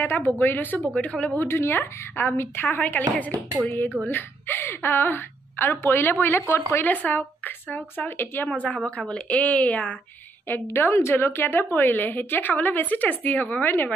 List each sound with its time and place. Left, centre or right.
0.0 s a woman's voice: left
1.4 s a woman's voice: left
10.5 s a woman's voice: left